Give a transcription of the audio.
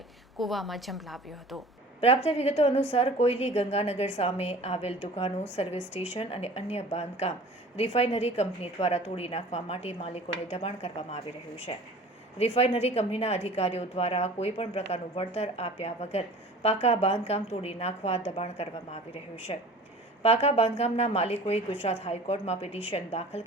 કૂવામાં ઝંપલાવ્યો હતો. પ્રાપ્ત વિગતો અનુસાર, કોયલી ગંગાનગર સામે આવેલ દુકાનો, સર્વિસ સ્ટેશન અને અન્ય બાંધકામ રિફાઇનરી કંપની દ્વારા તોડી નાખવા માટે માલિકોને દબાણ કરવામાં આવી રહ્યું છે. રિફાઇનરી કંપનીના અધિકારીઓ દ્વારા કોઈપણ પ્રકારનું વળતર આપ્યા વગર પાકા બાંધકામ તોડી નાખવા દબાણ કરવામાં આવી રહ્યું છે. પાકા બાંધકામના માલિકોએ ગુજરાત હાઈકોર્ટમાં પિટિશન દાખલ.